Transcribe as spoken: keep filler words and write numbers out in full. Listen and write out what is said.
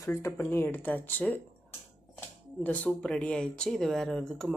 Filter பண்ணி எடுத்தாச்சு. இந்த சூப் ரெடி ஆயிடுச்சு. இதை வேறு இதுக்கு.